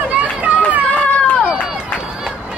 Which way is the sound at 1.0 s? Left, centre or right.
Left.